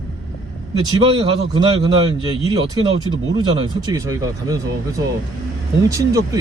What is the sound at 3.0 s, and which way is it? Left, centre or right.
Speech, centre.